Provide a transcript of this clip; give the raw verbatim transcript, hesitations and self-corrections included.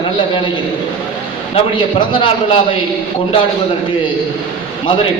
நல்ல வேளையில் நம்முடைய பிறந்தநாள் விழாவை கொண்டாடுவதற்கு மதுரை.